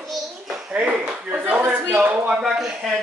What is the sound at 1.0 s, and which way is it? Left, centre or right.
Speech, right.